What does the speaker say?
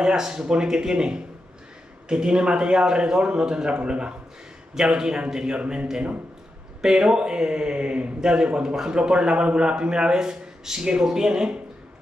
Ya se supone que tiene material alrededor, no tendrá problema. Ya lo tiene anteriormente, ¿no? Pero ya digo, cuando por ejemplo pones la válvula la primera vez, sí que conviene.